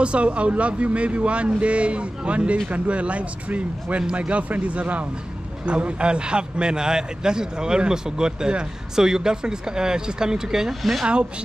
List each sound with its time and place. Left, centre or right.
0.0 s a man's voice: right; by 10.7 s centre
10.8 s speech: centre